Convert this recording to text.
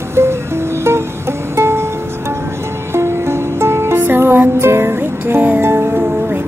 So what do we do with